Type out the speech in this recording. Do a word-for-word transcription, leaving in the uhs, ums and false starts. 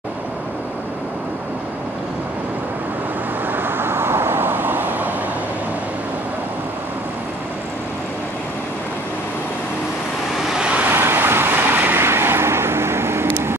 (no speech)